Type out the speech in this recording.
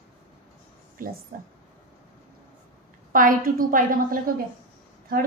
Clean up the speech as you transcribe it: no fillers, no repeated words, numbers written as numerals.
Plus 1। Pi to 2 pi का मतलब हो गया थर्ड।